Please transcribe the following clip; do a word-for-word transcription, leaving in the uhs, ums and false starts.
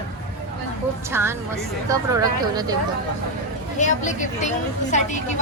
खूप छान मस्त प्रोडक्ट ठेवलं एकदम. हे आपले गिफ्टिंगसाठी किंवा.